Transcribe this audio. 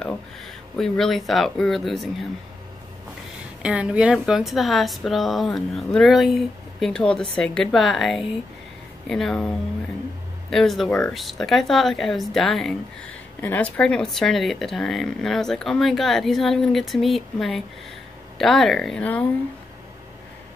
We really thought we were losing him. And we ended up going to the hospital and literally being told to say goodbye, you know, and it was the worst. Like, I thought like I was dying, and I was pregnant with Serenity at the time, and I was like, oh my god, he's not even gonna get to meet my daughter, you know?